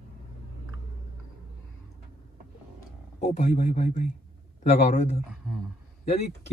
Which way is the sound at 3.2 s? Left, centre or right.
Left.